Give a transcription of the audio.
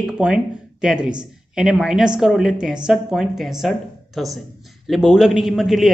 1.33, એને માઇનસ કરો એટલે 63.63 થશે. એટલે બહુલકની કિંમત કેટલી?